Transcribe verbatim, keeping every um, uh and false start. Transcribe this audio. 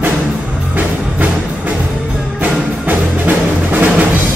(no speech)